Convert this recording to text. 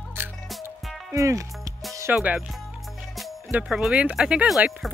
So good. The purple beans, I think I like purple.